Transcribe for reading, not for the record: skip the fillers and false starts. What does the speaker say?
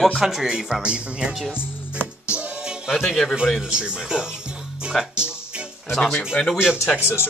What country are you from? Are you from here too? I think everybody in the stream right now. Okay. That's awesome. I know we have Texas.